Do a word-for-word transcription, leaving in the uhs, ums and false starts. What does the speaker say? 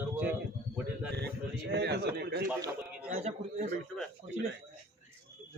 सर्व वडीलधारी मंडळी, माता भगिनी.